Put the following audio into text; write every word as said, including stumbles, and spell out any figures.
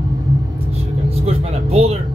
Should've got squished by that boulder.